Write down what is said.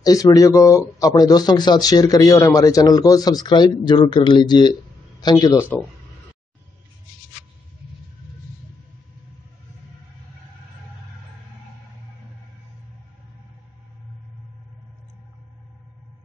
इस वीडियो को अपने दोस्तों के साथ शेयर करिए और हमारे चैनल को सब्सक्राइब जरूर कर लीजिए। Thank you दोस्तों।